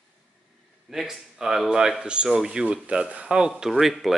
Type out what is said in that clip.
Next, I like to show you that how to replace.